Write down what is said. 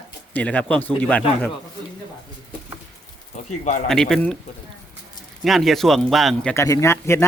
นี่แหละครับความสุขอยู่บ้านเฮาครับ อันนี้เป็น งานเฮ็ดช่วงว่างจากการเฮ็ดงานเฮ็ดนา